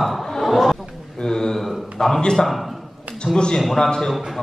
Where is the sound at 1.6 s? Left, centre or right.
Centre.